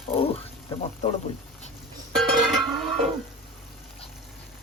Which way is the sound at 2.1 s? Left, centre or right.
Centre.